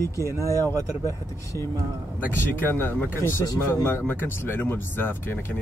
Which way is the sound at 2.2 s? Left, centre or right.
Left.